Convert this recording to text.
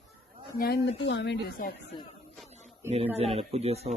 ഞാൻ ഇന്ന് പോവാൻ വേണ്ടി സോക്സ്. നിരഞ്ജനയുടെ പുതിയ.